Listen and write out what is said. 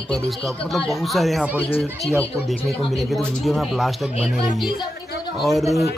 पर उसका मतलब बहुत सारे यहाँ पर जो चीज़ आपको देखने को मिलेंगे, तो वीडियो में आप लास्ट तक बने रहिए। और।